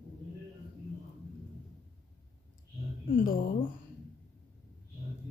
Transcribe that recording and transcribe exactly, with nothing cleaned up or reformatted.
दो।